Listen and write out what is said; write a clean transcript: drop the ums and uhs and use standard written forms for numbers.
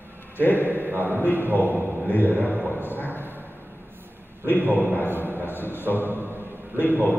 Chết là linh hồn lìa ra khỏi xác. Linh hồn là gì? Là sự sống. Linh hồn.